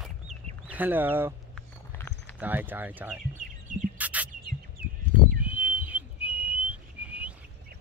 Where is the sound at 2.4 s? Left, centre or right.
Centre.